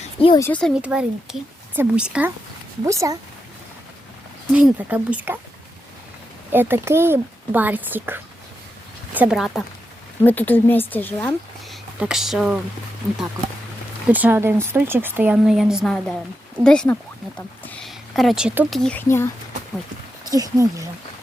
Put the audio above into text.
І ось самі тваринки. Це Буська. Буся. Така Буська. І такий Барсик. Це брата. Ми тут вместе живемо. Так що отак от. Тут ще один стульчик стояв, але я не знаю, де він. Десь на кухні там. Коротше, тут їхня. Ой, тут їхня їжа.